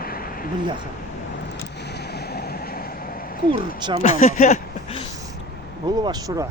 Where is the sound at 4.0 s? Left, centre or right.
Left.